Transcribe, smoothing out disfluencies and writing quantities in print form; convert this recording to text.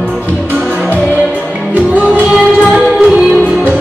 Khi mà em cứ nghe trái tim.